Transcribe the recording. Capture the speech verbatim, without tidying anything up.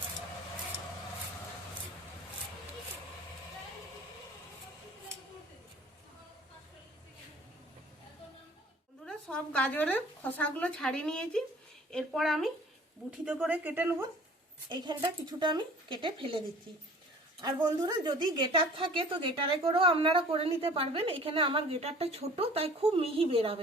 বন্ধুরা, সব গাজরের খোসাগুলো ছাড়িয়ে নিয়েছি। এরপর আমি বুটিতে করে কেটে নেবো। এইখানটা কিছুটা আমি কেটে ফেলে দিচ্ছি। আর বন্ধুরা, যদি গেটার থাকে তো গেটারে করেও আপনারা করে নিতে পারবেন। এখানে আমার গেটারটা ছোট, তাই খুব মিহি বেরাবে।